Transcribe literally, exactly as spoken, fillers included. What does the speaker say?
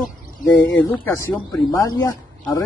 De educación primaria.